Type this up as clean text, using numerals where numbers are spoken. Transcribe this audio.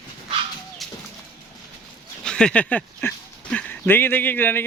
দেখি দেখি।